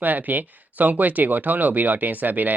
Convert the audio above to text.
အဖြစ် song quiz တွေကိုထုတ်လုပ်ပြီးတော့တင်ဆက်ပေးလိုက်။